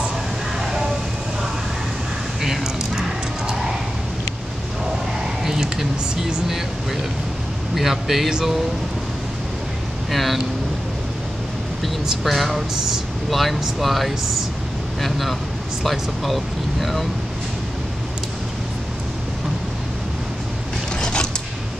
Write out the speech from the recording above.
And you can season it with, we have basil and bean sprouts, lime slice, and a slice of jalapeno.